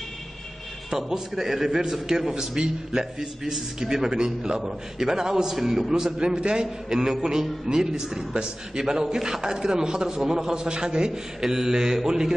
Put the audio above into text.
طب بص كده ال reverse of curve of Spee، لا في spaces كبير ما بين إيه؟ ال upper. يبقى أنا عاوز في ال occlusal plane بتاعي انه يكون إيه؟ nearly straight بس. يبقى لو جيت حققت كده المحاضرة صغنونه خالص ما فيهاش حاجة اهي، اللي قول لي كده.